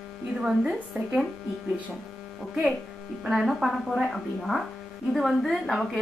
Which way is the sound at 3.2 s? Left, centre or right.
Centre.